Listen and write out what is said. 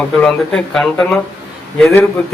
மக்கள் வந்துட்டு கண்டனம் எதிர்ப்பு.